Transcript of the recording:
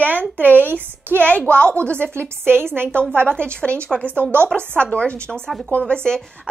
Gen 3, que é igual o do Z Flip 6, né? Então vai bater de frente com a questão do processador, a gente não sabe como vai ser a